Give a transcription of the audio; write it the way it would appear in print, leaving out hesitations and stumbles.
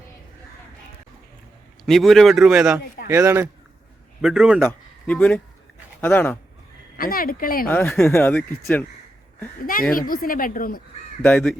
നിബുവിന്റെ bedroom ഏതാ? ഏതാണ് bedroom ഉണ്ടോ നിബുവിന്? അതാണോ? അത് അടുക്കളയാണ്. അത് കിച്ചൺ. ഇതാണ് നിബൂസിന്റെ ബെഡ്റൂം. ഇതാ ഇത്.